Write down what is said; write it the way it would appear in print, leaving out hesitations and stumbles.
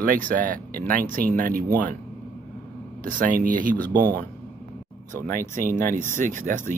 Lakeside in 1991, the same year he was born. So 1996, that's the